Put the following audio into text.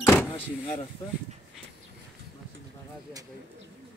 Maşynyň arassa. Maşynyň bagaj ýagdaýy.